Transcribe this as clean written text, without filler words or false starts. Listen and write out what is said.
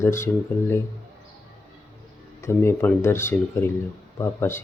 દર્શન કરી લે, તમે પણ દર્શન કરી લો. બાપા.